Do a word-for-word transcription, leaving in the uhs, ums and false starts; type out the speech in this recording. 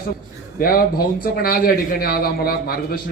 त्या भाऊंचं पण आज या ठिकाणी आज आम्हाला मार्गदर्शन.